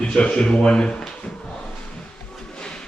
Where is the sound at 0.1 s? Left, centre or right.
Left.